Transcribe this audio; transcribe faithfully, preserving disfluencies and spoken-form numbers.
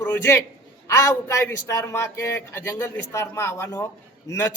Project આ ઉકાઈ વિસ્તારમાં કે જંગલ વિસ્તારમાં આવવાનો નથી.